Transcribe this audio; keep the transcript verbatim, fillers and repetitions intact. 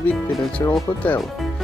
Big Peninsula Hotel.